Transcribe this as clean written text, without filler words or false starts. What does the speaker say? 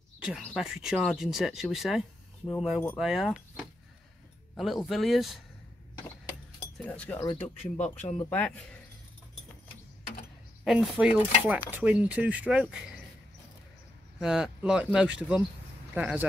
Battery charging set, shall we say. We all know what they are. A little Villiers. I think that's got a reduction box on the back. Enfield flat twin two-stroke. Like most of them, that has